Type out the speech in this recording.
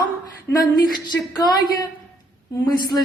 На них чекає мисле.